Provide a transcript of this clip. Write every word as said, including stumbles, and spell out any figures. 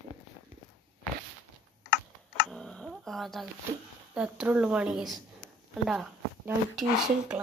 ആ, അതാ കിട്ടി. ഇത് അത്രേ ഉള്ളൂ പണി ഗൈസ്. കണ്ടാ, night vision.